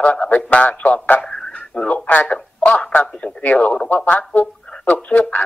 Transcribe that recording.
រដ្ឋអាមេរិកបានឆ្លងកាត់លោកផែទាំងអស់តាំងពីសង្គ្រាមរហូតមកបានពួកលោកជាអា